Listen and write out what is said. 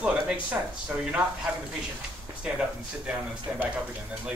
That makes sense. So you're not having the patient stand up and sit down and stand back up again, then lay